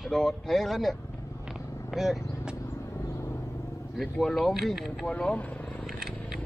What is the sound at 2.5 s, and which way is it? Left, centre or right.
Vehicle, left.